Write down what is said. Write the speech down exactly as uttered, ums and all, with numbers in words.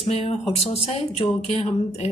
इसमें hot sauce है जो कि हम।